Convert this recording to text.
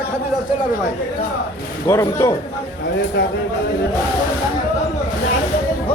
খাতে যাচ্ছে না রে ভাই। গরম তো।